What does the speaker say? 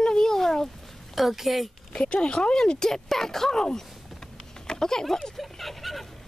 The real world. Okay. Okay, Johnny, how are we gonna get back home? Okay, what?